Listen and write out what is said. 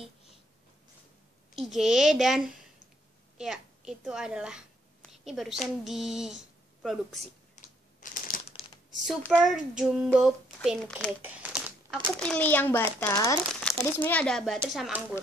IG dan ya itu adalah ini barusan diproduksi. Super Jumbo Pancake. Aku pilih yang butter. Tadi sebenarnya ada butter sama anggur.